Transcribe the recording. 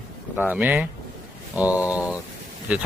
그 다음에 이제.